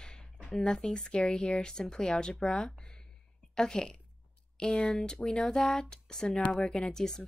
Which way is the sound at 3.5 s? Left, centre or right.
Centre.